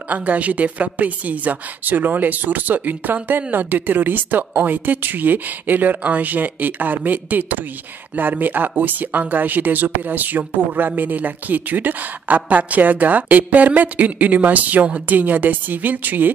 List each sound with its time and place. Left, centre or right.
0.1 s speech: right